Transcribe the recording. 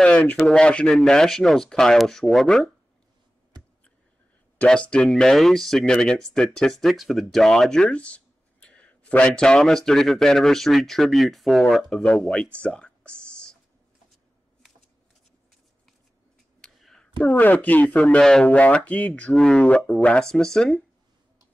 For the Washington Nationals, Kyle Schwarber. Dustin May, significant statistics for the Dodgers. Frank Thomas, 35th anniversary tribute for the White Sox. Rookie for Milwaukee, Drew Rasmussen.